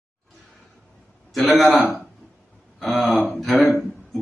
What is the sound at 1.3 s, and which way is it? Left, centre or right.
A man's voice, centre.